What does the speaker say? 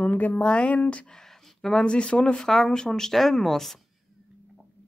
Nun gemeint, wenn man sich so eine Frage schon stellen muss?